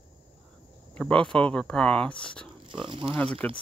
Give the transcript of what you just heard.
They're both overpriced, but one has a good